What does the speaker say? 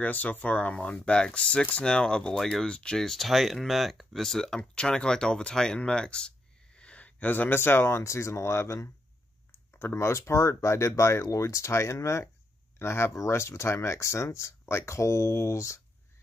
So far, I'm on bag 6 now of Lego's Jay's Titan Mech. I'm trying to collect all the Titan Mechs because I missed out on Season 11 for the most part, but I did buy Lloyd's Titan Mech, and I have the rest of the Titan Mech since, like Cole's.